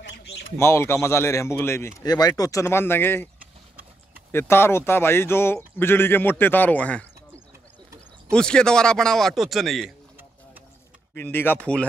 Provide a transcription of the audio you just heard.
माहौल का मजा ले रहे हैं बुगले भी। ये भाई टोचन बांध देंगे, ये तार होता है भाई जो बिजली के मोटे तार हुए हैं उसके द्वारा बना हुआ टोचन है ये। भिंडी का फूल है।